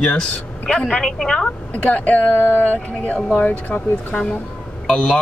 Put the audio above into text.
Yes. Yep, anything else? Can I get a large coffee with caramel? A large.